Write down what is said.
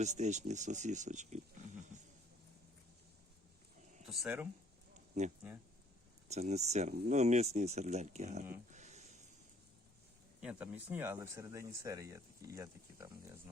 Туристичні сосісочки. То з сиром? Ні. Ні? Це не з сиром. Ну, м'ясні сердельки гарні. Ні, там м'ясні, але всередині сири є такі там, я знаю.